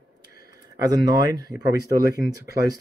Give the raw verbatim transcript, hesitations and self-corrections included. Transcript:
As a nine, you're probably still looking to close